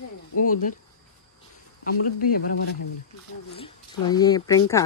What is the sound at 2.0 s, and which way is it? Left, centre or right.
Speech, left.